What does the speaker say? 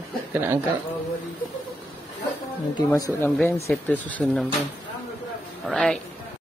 Kita nak angkat. Nanti masuk dalam van, settle susun dalam van. Alright.